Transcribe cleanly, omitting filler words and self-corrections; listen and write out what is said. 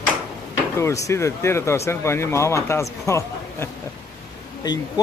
Torcida inteira torcendo para o animal matar as bolas. Enquanto